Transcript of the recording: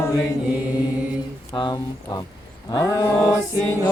Пам-пам. А осінь.